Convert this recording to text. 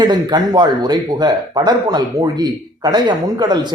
கண்வாள் உரைபுக படர்புனல் மூழ்கி கடைய முன்கடல்.